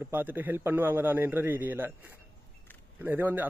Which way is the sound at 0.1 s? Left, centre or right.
Right.